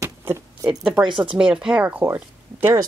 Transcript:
The bracelet's made of paracord. There is